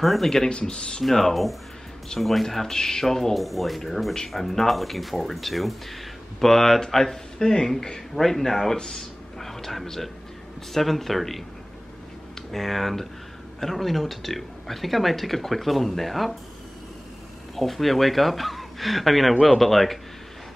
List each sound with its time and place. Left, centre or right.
0.0 s speech: centre
0.5 s speech: left
1.0 s speech: centre
3.3 s speech: centre
17.6 s speech: centre